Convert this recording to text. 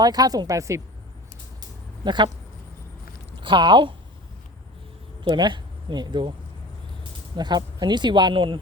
ค่าส่ง 80 นะครับ ขาว สวยไหมนี่ดู นะครับ อันนี้ศิวานนท์